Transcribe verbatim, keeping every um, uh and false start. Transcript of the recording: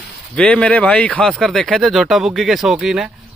वे मेरे भाई खासकर देखे जो झोटा बुग्गी के शौकीन है।